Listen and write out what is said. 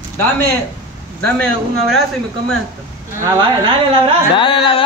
Dame un abrazo y me como esto. Ah, vaya, dale el abrazo. Dale el abrazo.